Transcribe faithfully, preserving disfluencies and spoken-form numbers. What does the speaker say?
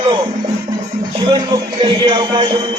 జీవన్ముక్తి కలిగే అవకాశం ఉంది.